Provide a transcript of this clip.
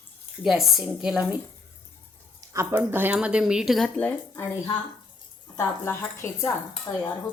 Gas SIM केला मी. आपण दह्यामध्ये मीठ घातलं आहे आणि हा आता आपला हा ठेचा तयार होतो.